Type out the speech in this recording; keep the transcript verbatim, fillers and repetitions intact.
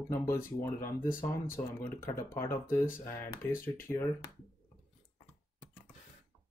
Numbers you want to run this on. So I'm going to cut a part of this and paste it here.